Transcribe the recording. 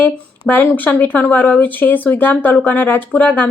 ભારે નુકસાન વેઠવાનો વારો આવ્યો છે. સુઈગામ તાલુકાના રાજપુરા ગામ.